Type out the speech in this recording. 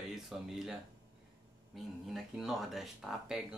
É isso, família. Menina, que Nordeste tá pegando.